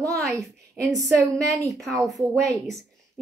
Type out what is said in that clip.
life in so many powerful ways.